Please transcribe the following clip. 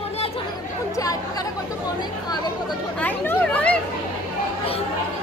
মনে আছে যখন চ্যাট করতাম, অনেক আগে কথা। I know, right?